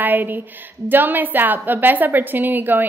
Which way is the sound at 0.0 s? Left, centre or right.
Right.